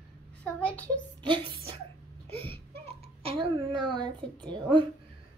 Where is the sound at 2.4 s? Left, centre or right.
Right.